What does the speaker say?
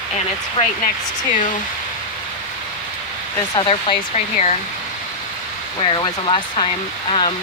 And it's right next to this other place right here, where was the last time.